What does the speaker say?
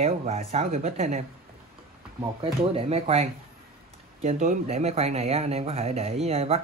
Kéo và 6 cái vít anh em. Một cái túi để máy khoan. Trên túi để máy khoan này á, anh em có thể để vắt.